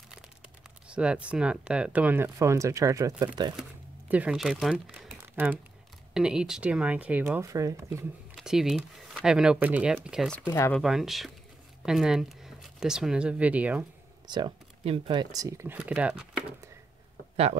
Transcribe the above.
So that's not the one that phones are charged with, but the different shape one. An HDMI cable for the TV. I haven't opened it yet because we have a bunch. And then this one is a video. So input, so you can hook it up that way.